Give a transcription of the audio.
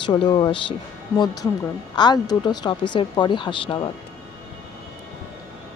চলেও আসি মধ্যমগ্রাম। আর দুটো স্টপেজের পরই হাসনাবাদ।